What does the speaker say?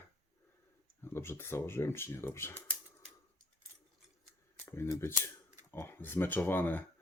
Dobrze to założyłem, czy nie dobrze? Powinny być, o, zmatchowane.